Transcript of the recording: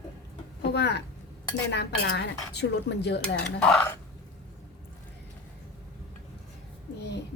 เพราะว่าในน้ำปลาร้าน่ะชูรสมันเยอะแล้วนะคะ นี่